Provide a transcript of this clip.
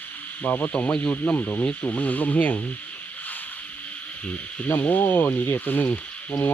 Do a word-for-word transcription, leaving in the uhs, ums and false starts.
บ่าวบ่ต้องมาอยู่น้ำดอกมีตู้มันลมแห้ง นี่ขึ้นน้ำโอ้นี่เด้ตัวหนึ่งง